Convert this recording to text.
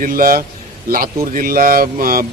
जिल्हा, लातूर जिल्हा.